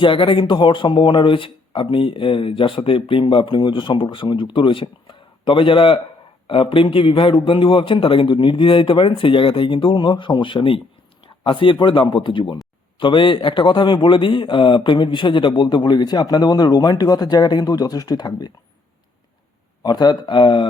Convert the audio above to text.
জায়গাটা কিন্তু হওয়ার সম্ভাবনা রয়েছে আপনি যার সাথে প্রেম বা প্রেমজ সম্পর্কের সঙ্গে যুক্ত রয়েছে। তবে যারা প্রেমকে বিবাহের রূপদান দিয়ে ভাবছেন তারা কিন্তু নির্দ্বিধায় দিতে পারেন, সেই জায়গাটায় কিন্তু কোনো সমস্যা নেই। আসি এরপরে দাম্পত্য জীবন। তবে একটা কথা আমি বলে দিই, প্রেমের বিষয় যেটা বলতে ভুলে গেছি, আপনাদের মধ্যে রোমান্টিকতার জায়গাটা কিন্তু যথেষ্টই থাকবে। অর্থাৎ